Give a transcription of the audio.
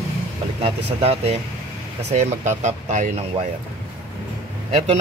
Balik natin sa dati kasi magtatap tayo ng wire. Ito na.